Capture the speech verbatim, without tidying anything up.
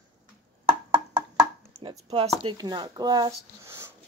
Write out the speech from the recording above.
That's plastic, not glass.